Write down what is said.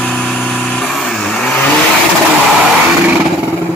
(no speech)